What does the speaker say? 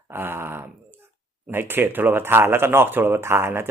ในเขตชลประทานแล้วก็นอกชลประทานนะ